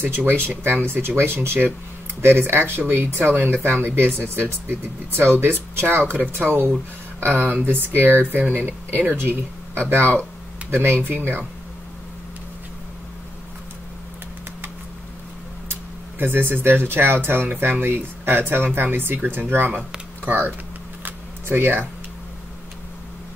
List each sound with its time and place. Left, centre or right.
0.0 s speech: right
15.7 s speech: right
21.0 s a sound: right